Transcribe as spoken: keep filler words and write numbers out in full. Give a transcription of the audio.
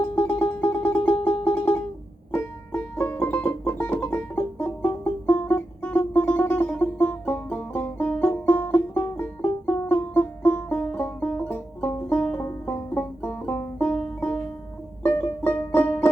(no speech)